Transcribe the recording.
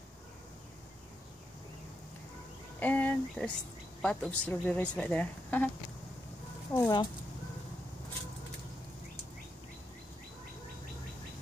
And there's a pot of strawberries right there. Oh well.